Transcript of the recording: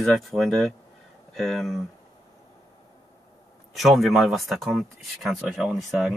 Gesagt, Freunde, schauen wir mal, was da kommt. Ich kann es euch auch nicht sagen.